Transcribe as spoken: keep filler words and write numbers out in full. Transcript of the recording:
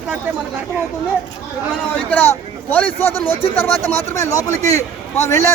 మాట్లాడితే మనకు అర్థమవుతుంది. మనం ఇక్కడ పోలీస్ సోదరులు వచ్చిన తర్వాత మాత్రమే లోపలికి వెళ్ళారు.